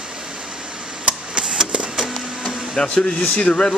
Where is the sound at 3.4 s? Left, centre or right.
Left.